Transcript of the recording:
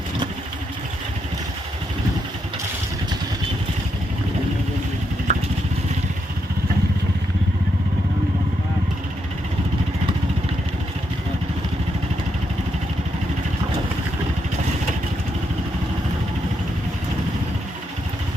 (no speech)